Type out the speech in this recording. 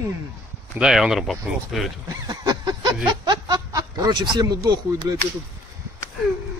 Да, я он попробую хуярить. Иди. Короче, все мудохают, блядь, этот.